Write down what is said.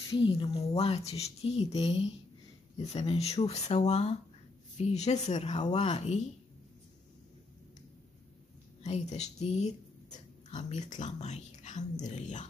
في نموات جديدة إذا منشوف سوا، في جذر هوائي هيدا جديد عم يطلع معي الحمد لله.